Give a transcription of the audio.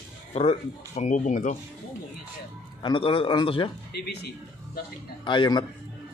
Pero pangbubong ito. Bubong yun, sir. Ano to siya? PVC. Plastic na. Ah, yung.